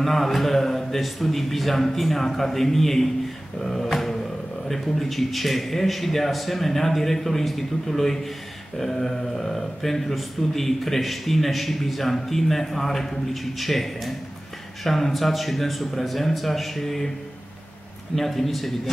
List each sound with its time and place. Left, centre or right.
0.0 s speech: centre
3.6 s a sound: centre
4.6 s speech: centre
18.1 s speech: centre